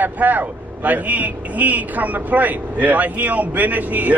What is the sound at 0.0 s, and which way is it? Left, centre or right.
A man's voice, right.